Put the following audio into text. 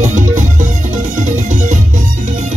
(no speech)